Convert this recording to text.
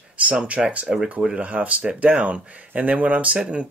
Some tracks are recorded a half step down. And then when I'm set in